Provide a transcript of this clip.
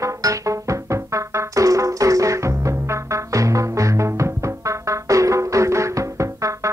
(no speech)